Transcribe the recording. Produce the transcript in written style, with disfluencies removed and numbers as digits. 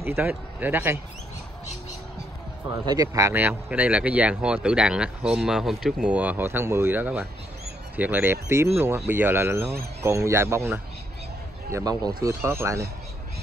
Đi tới để đất đây. Các bạn thấy cái phạt này không? Cái đây là cái dàn hoa tử đằng á, hôm trước mùa hồi tháng 10 đó các bạn. Thiệt là đẹp tím luôn á. Bây giờ là nó còn vài bông nè. Vài bông còn thưa thớt lại nè.